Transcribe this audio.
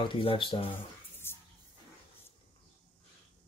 Healthy lifestyle.